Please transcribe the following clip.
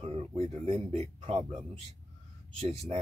With limbic problems. She's